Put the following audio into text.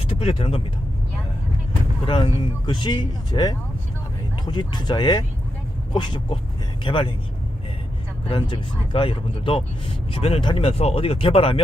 주택부자 되는 겁니다. 그런 것이 이제 하나의 토지 투자의 꽃이죠, 꽃. 개발행위. 그런 점이 있으니까 여러분들도 주변을 다니면서 어디가 개발하면.